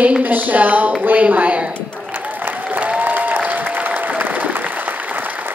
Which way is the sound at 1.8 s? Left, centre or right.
Left.